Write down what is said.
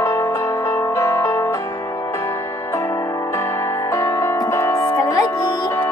Sekali lagi.